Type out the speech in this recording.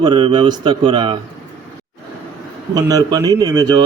ব্যবস্থা করা। বন্যার পানি নেমে যাওয়া।